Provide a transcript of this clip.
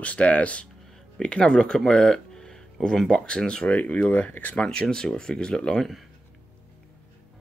Upstairs. But you can have a look at my other unboxings for the other expansions, see what figures look like.